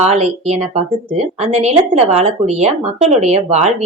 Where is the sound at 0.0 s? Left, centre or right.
Right.